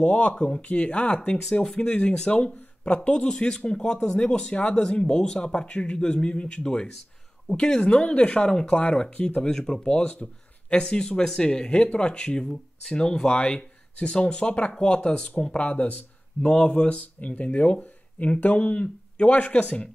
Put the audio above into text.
Colocam que tem que ser o fim da isenção para todos os FIIs com cotas negociadas em bolsa a partir de 2022. O que eles não deixaram claro aqui, talvez de propósito, é se isso vai ser retroativo, se não vai, se são só para cotas compradas novas, entendeu? Então, eu acho que assim,